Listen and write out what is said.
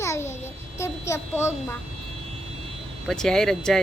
આવી જાય, કેમ કે પગમાં. પછી હારે જ જાય.